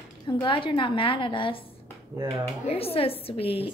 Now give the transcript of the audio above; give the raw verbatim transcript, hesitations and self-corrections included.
I'm glad you're not mad at us. Yeah. You're so sweet.